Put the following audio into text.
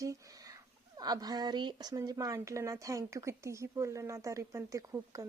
आभारी असं म्हणजे मांडलं ना, thank you कितीही बोललं ना तरी पण ते खूप कमी.